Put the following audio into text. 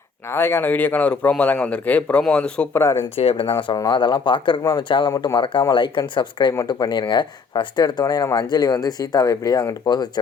நாளைக்கான வீடியோக்கான ஒரு ப்ரோமோ தாங்க வந்திருக்கு. ப்ரோமோ வந்து சூப்பராக இருந்துச்சு அப்படின்னு தாங்க சொல்லணும். அதெல்லாம் பார்க்குறதுக்கு நம்ம சேனலை மட்டும் மறக்காமல் like and subscribe மட்டும் பண்ணிடுங்க. ஃபஸ்ட்டு எடுத்தோடனே நம்ம அஞ்சலி வந்து சீதாவை எப்படியோ அங்கிட்டு போக வச்சு.